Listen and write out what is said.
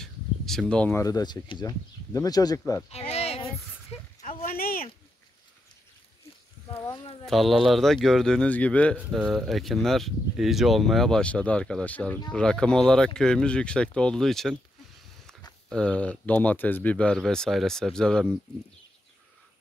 Şimdi onları da çekeceğim. Değil mi çocuklar? Evet. Aboneyim. Babamla beraber. Tarlalarda gördüğünüz gibi ekinler iyice olmaya başladı arkadaşlar. Rakım olarak köyümüz yüksekte olduğu için domates, biber vesaire sebze ve